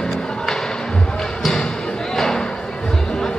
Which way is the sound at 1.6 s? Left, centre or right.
Left.